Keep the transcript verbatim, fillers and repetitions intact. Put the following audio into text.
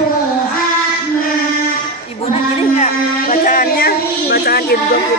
Ibunya gini nggak bacaannya, bacaan idgham.